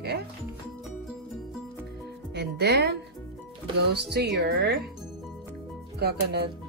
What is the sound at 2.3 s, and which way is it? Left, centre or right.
Music, right.